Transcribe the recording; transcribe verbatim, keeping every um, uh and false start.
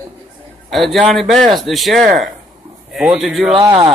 Uh, Johnny Best, the sheriff. Fourth of July.